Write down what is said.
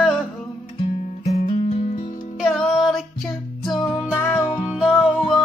You're the captain, I'm no.